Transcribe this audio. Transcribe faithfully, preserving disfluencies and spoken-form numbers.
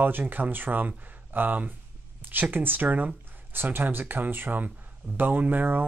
Collagen comes from um, chicken sternum. Sometimes it comes from bone marrow.